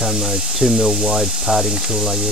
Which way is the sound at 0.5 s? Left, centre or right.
Centre.